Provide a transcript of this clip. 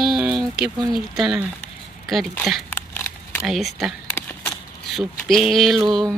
Qué bonita la carita. Ahí está su pelo.